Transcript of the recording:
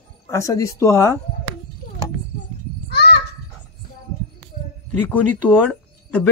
असा दिसतो हा त्रिकोणी तोंड.